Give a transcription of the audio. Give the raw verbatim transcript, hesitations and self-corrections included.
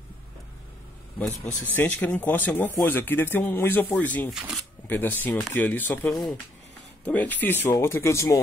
Mas você sente que ela encosta em alguma coisa. Aqui deve ter um isoporzinho. Um pedacinho aqui ali, só pra não... Também é difícil. A outra que eu desmontei.